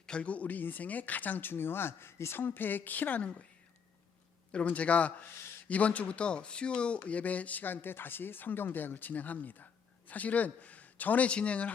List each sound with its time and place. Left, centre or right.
0.0 s a sound: left
0.3 s speech: left
3.2 s a man's voice: left
4.5 s a man's voice: left
11.3 s a man's voice: left